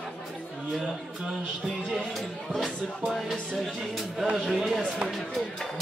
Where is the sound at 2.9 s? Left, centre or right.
Centre.